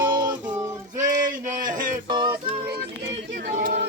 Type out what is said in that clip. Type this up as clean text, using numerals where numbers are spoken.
Doğdun Zeynep, doğdun, iyi ki doğdun.